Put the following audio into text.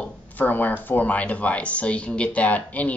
firmware for my device. So you can get that any